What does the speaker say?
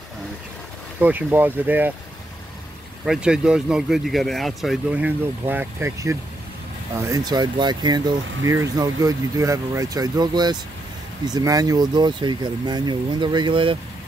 Torsion bars are there. Right side door is no good. You got an outside door handle, black textured. Inside black handle. Mirror is no good. You do have a right side door glass. These are manual doors, so you got a manual window regulator.